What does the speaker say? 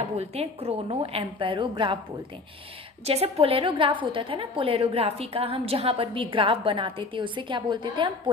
बोलते हैं? क्रोनो एम्पेरोग्राफ बोलते हैं। जैसे पोलेरोग्राफ होता था ना, पोलेरोग्राफी का हम जहां पर भी ग्राफ बनाते थे उसे क्या बोलते थे हम?